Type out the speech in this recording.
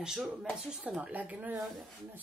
Me asusto no, la que no.